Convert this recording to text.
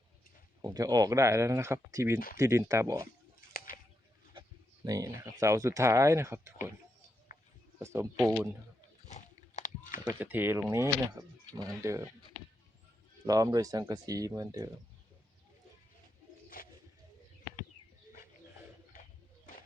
คงจะออกได้แล้วนะครับ ที่ดินตาบอด นี่นะครับ เสาสุดท้ายนะครับ ทุกคน ผสมปูนนะครับ แล้วก็จะเทลงนี้นะครับ เหมือนเดิม ล้อมด้วยสังกะสีเหมือนเดิม